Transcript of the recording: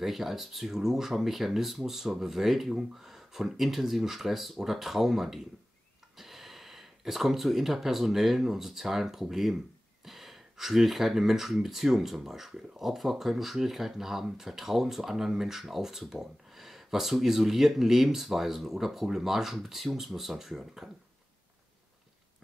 Welche als psychologischer Mechanismus zur Bewältigung von intensivem Stress oder Trauma dienen. Es kommt zu interpersonellen und sozialen Problemen. Schwierigkeiten in menschlichen Beziehungen zum Beispiel. Opfer können Schwierigkeiten haben, Vertrauen zu anderen Menschen aufzubauen, was zu isolierten Lebensweisen oder problematischen Beziehungsmustern führen kann.